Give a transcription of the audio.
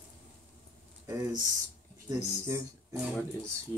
Is What is he?